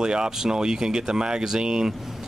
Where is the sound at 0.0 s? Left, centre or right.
Right.